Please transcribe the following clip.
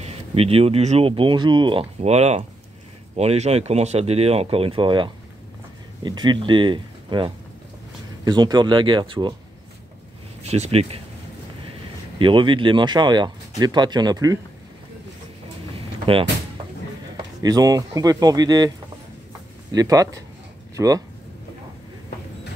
Vidéo du jour, bonjour, voilà. Bon, les gens, ils commencent à délirer encore une fois, regarde. Ils te vident des... Regarde. Ils ont peur de la guerre, tu vois. Je t'explique. Ils revident les machins, regarde. Les pâtes, il n'y en a plus. Regarde. Ils ont complètement vidé les pâtes, tu vois.